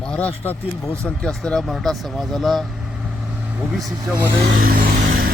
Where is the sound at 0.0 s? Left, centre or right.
Left.